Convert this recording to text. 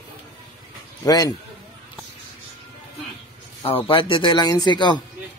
Ren. Oh, part dito ilang insik oh.